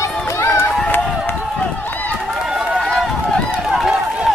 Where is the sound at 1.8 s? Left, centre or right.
Left.